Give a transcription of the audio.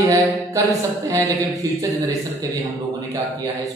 है, कर भी सकते हैं, लेकिन फ्यूचर जनरेशन के लिए हम लोगों ने क्या किया है।